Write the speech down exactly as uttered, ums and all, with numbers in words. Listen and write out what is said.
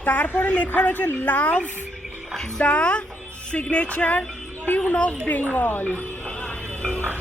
তারপরে লেখা রয়েছে, "Love the signature tune of Bengal."